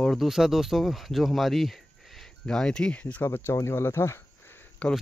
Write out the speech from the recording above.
और दूसरा दोस्तों, जो हमारी गाय थी जिसका बच्चा होने वाला था, कल।